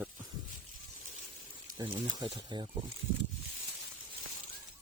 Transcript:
ตัวนี้ไม่ค่อยเท่าไหร่ครับผม